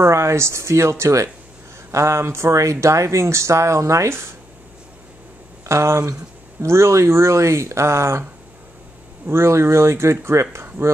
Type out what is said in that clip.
Rubberized feel to it. For a diving style knife, really, really, really, really good grip.